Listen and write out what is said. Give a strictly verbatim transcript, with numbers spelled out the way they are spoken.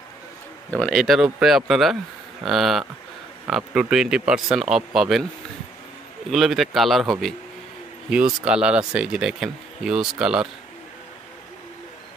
যেমন এটার উপরে আপনারা up to twenty percent off পাবেন। এগুলোর ভিতরে কালার হবে, হিউজ কালার আছে, এই যে দেখেন হিউজ কালার।